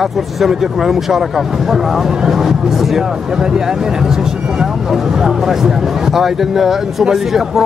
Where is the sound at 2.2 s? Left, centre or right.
Centre.